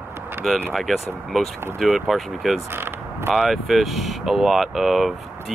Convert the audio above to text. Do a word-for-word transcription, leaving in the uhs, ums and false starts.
than I guess most people do it, partially because I fish a lot of